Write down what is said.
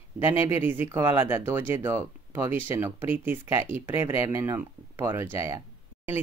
Da ne bi rizikovala da dođe do povišenog pritiska i prevremenog porođaja.